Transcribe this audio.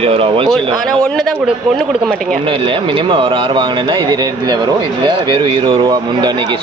20 ரூபா ஹோல்சேல். ஆனால் ஒன்று தான் ஒன்று கொடுக்க மாட்டீங்க. ஒன்றும் இல்லை, மினிமம் ஒரு ஆறு வாங்கினேன்னா இது ரேட்டில் வரும். இதில் வெறும் 20 ரூபா முந்தானிக்கு.